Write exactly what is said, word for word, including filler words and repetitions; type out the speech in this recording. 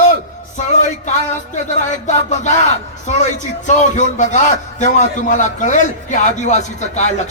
सळई काय असते जरा एकदा बघा, सळईची चव घेऊन बघा, तेव्हा तुम्हाला कळेल की आदिवासीचं काय लक्ष.